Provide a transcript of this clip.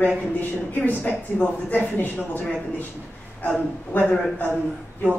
Rare condition, irrespective of the definition of what a rare condition, whether your